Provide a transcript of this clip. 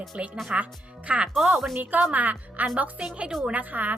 เล็กๆนะคะ ค่ะ ก็วันนี้ก็มา unboxing ให้ดูนะคะ